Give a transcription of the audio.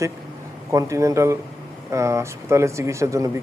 Continental হাসপাতালে চিকিৎসার জন্য।